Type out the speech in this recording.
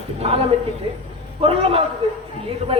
ಕಾಲ ಮೆಟ್ಟಿಟ್ಟು ಕೊರಲು ಮಾಡ್ತದೆ. ಈಗ.